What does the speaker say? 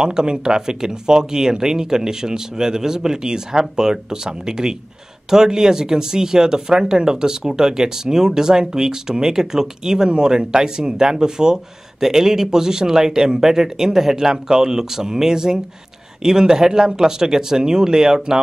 Oncoming traffic in foggy and rainy conditions where the visibility is hampered to some degree. Thirdly, as you can see here, the front end of the scooter gets new design tweaks to make it look even more enticing than before. The LED position light embedded in the headlamp cowl looks amazing. Even the headlamp cluster gets a new layout now.